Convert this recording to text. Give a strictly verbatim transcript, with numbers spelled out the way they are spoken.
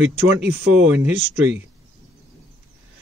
Twenty-four in history.